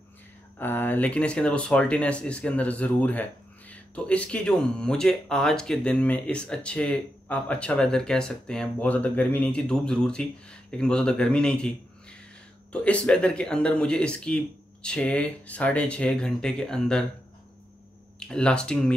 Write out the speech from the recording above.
लेकिन इसके अंदर वो सॉल्टीनेस इसके अंदर ज़रूर है। तो इसकी जो मुझे आज के दिन में इस अच्छे, आप अच्छा वेदर कह सकते हैं, बहुत ज़्यादा गर्मी नहीं थी, धूप ज़रूर थी लेकिन बहुत ज़्यादा गर्मी नहीं थी। तो इस वेदर के अंदर मुझे इसकी 6-6.5 घंटे के अंदर लास्टिंग।